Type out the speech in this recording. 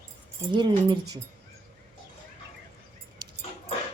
हिरवी मिरची.